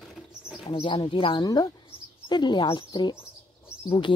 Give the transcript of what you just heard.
Piano piano tirando per gli altri buchi.